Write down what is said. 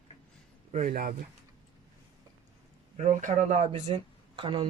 Böyle abi. Birol Karalı abimizin kanalına.